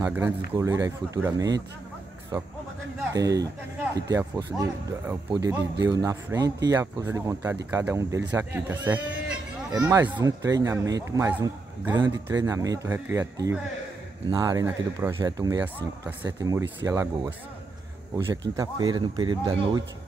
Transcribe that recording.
Grandes goleiros aí futuramente, só tem que ter a força o poder de Deus na frente e a força de vontade de cada um deles aqui, tá certo? É mais um treinamento, mais um grande treinamento recreativo na arena aqui do Projeto 165, tá certo? Em Murici, Alagoas. Hoje é quinta-feira, no período da noite.